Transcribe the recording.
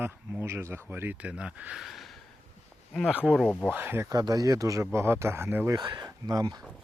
Може захворіти на хворобу, яка дає дуже багато гнилих нам.